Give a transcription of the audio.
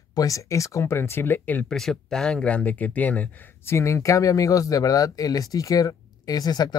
pues es comprensible el precio tan grande que tienen. Sin en cambio, amigos, de verdad el sticker es exactamente